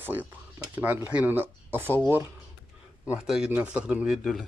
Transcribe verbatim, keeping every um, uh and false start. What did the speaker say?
بسيط، لكن عاد الحين أنا أصور محتاج إني أستخدم اليد.